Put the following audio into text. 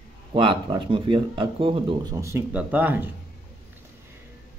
4. Acho que meu filho acordou. São 5 da tarde.